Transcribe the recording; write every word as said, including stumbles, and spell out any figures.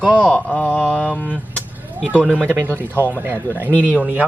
ก็เอ่อ อีกตัวหนึ่งมันจะเป็นตัวสีทองมันแอบอยู่ไหนนี่นี่ตรงนี้ครับ